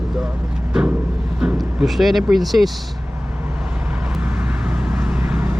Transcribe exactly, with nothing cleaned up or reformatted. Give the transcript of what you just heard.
Gusto yan ni Princess.